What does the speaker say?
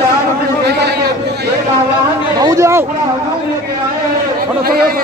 बाबूजी आओ।